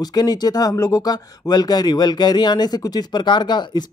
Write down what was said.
उसके नीचे था हम लोगों का वेलकैरी। वेलकैरी आने से कुछ इस प्रकार का।